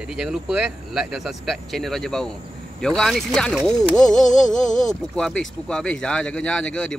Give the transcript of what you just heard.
Jadi jangan lupa like dan subscribe channel Raja Baung. Dia orang ni senyap ni. Oh, pukul habis, pukul habis. Jaga, jaga, jaga. Dia.